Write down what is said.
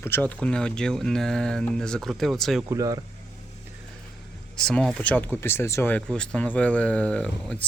Спочатку не закрутив оцей окуляр. З самого початку, після цього, як ви встановили.